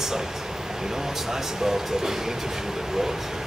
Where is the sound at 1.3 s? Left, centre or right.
Centre.